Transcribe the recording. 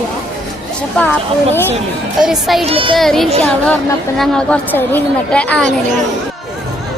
പക്ഷെ പാപ്പൂന് ഒരു സൈഡിൽ കയറി ഇരിക്കാന്ന് പറഞ്ഞപ്പോ ഞങ്ങൾ കുറച്ചേരം ഇരുന്നിട്ട് ആനനെ കാണാം.